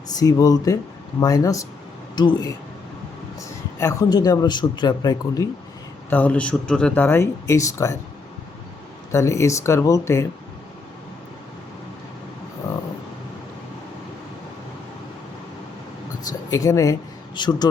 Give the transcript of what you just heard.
C বলতে -2a। এখন যদি আমরা সূত্র অ্যাপ্লাই করি, তাহলে সূত্রটা দাঁড়ায় এ স্কোয়ার। তাহলে এ স্কোয়ার বলতে আচ্ছা, এখানে সূত্র।